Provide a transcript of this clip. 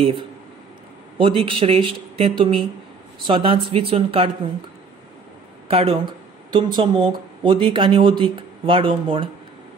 देव अदीक श्रेश्ठ तें तुमी सदांच विचून काडूंक तुमचो मोग अदीक आनी अदीक वाडोवं म्हूण.